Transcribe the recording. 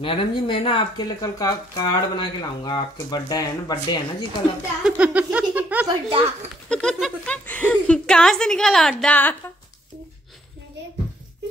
Madam जी मैं ना आपके लिए कल कार्ड बना के लाऊंगा, आपके बर्थडे है ना, बर्थडे है ना जी कल। कहाँ से निकाला अड्डा?